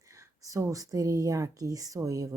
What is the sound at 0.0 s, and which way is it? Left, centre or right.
Speech, right.